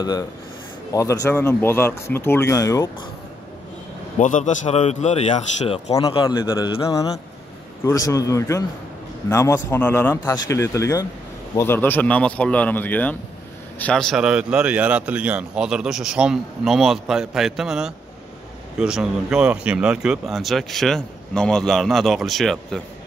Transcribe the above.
Hozircha mana bozor qismi to'lgan yo'q. Bozorda sharoitlar yaxshi, qoniqarli darajada mana ko'rishimiz mumkin. Namozxonalar ham tashkil etilgan. Bozorda o'sha namozxonlarimizga ham shart-sharoitlar yaratilgan. Hozirda o'sha shom namoz payti mana ko'rishimiz mumkin, oyoq kiyimlar ko'p, ancha kishi namozlarni ado qilishyapti.